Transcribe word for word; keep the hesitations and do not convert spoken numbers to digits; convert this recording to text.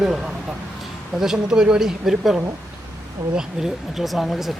കാണാം കേട്ടോ. ഏകദേശം ഇന്നത്തെ പരിപാടി ഇവരിപ്പോൾ ഇറങ്ങും. അപ്പോൾ ഇതാ ഇവർ മറ്റുള്ള സാധനങ്ങളൊക്കെ സെറ്റ്.